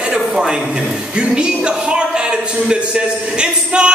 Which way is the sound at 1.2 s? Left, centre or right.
Centre.